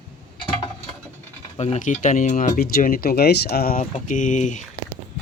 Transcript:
Pag nakita niyo yung video nito guys, paki